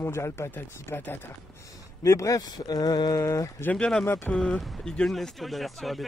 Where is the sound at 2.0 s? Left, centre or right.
Left.